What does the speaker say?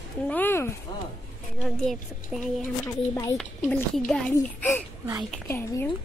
मैं। तो देख सकते हैं ये हमारी बाइक, बल्कि गाड़ी है, बाइक कह रही हूँ।